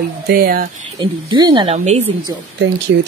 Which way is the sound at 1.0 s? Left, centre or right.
Centre.